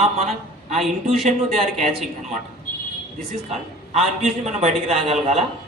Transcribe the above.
మన ఆ ఇంట్యూషన్ను they are catching అనమాట. This is called ఆ ఇంట్యూషన్ మనం బయటికి రాగలగాల.